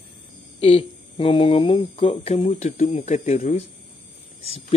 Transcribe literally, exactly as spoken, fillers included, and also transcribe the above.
Eh, ngomong-ngomong kok kamu tutup muka terus?